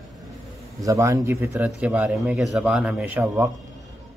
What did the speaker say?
ज़बान की फ़ितरत के बारे में कि ज़बान हमेशा वक्त।